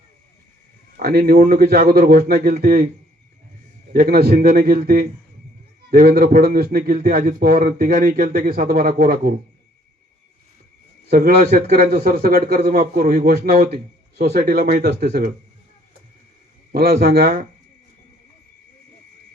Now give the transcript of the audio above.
आणि निवडणुकीच्या अगोदर घोषणा केली ती एकनाथ शिंदेने केली ती, देवेंद्र फडणवीसने केली ती, अजित पवार, तिघांनी केलं की सातबारा कोरा करू, सगळं शेतकऱ्यांचं सरसकट कर्ज माफ करू, ही घोषणा होती. सोसायटीला माहीत असते सगळं. मला सांगा.